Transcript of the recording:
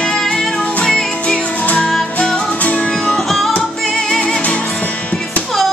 And with you I go through all this before.